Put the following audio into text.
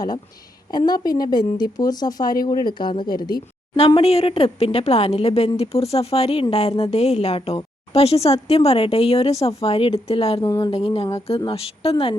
സ്ഥലം. എന്നാൽ പിന്നെ ബന്ദിപ്പൂർ സഫാരി കൂടി എടുക്കാമെന്ന് കരുതി. നമ്മുടെ ഈ ഒരു ട്രിപ്പിന്റെ പ്ലാനിൽ ബന്ദിപ്പൂർ സഫാരി ഉണ്ടായിരുന്നതേ ഇല്ല കേട്ടോ. പക്ഷെ സത്യം പറയട്ടെ, ഈ ഒരു സഫാരി എടുത്തില്ലായിരുന്നു എന്നുണ്ടെങ്കിൽ ഞങ്ങൾക്ക് നഷ്ടം തന്നെ.